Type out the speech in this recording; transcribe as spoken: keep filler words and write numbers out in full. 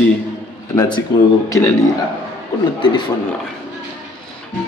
Fanatik mwen, ki lè li la? Kote lòt telefòn la?